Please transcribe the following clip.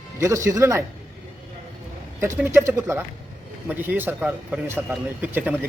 ज्याचं शिजलं नाही त्याचं तुम्ही चर्चेत गुतला का? म्हणजे ही सरकार, फडणवीस सरकारने पिक्चरच्यामधले.